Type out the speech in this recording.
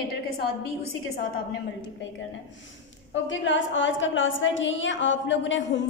के साथ भी उसी के साथ आपने मल्टीप्लाई करना है। ओके क्लास, आज का क्लास वर्क यही है। आप लोगों ने होम।